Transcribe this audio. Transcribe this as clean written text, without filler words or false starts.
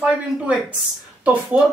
5 into x, तो 4।